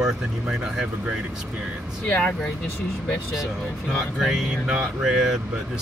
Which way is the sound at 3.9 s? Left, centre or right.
Centre.